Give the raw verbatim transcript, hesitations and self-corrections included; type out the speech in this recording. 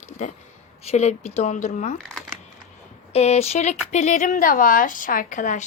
Şöyle bir dondurma. Ee, şöyle küpelerim de var arkadaşlar.